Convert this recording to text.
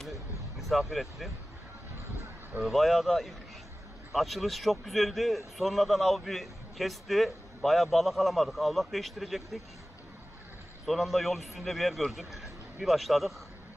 Misafir etti. Bayağı da ilk açılış çok güzeldi. Sonradan av bir kesti. Bayağı balık alamadık. Avlak değiştirecektik. Son anda yol üstünde bir yer gördük. Bir başladık.